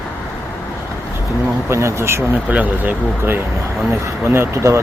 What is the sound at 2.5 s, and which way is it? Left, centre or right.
Speech, centre.